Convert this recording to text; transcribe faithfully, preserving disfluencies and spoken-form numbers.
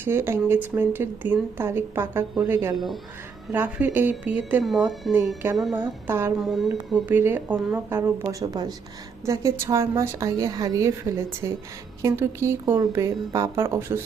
এঙ্গেজমেন্টের দিন তারিখ পাকা করে গেল। রাফির এই বিয়েতে মত নেই, কেননা তার মনের গভীরে অন্য কারো বসবাস, যাকে ছয় মাস আগে হারিয়ে ফেলেছে। কিন্তু কি করবে, বাবার অসুস্থ।